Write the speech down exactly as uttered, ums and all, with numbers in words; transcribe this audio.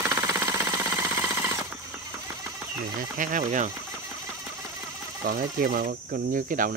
Này khác khác vậy không? Còn cái kia mà như cái đầu.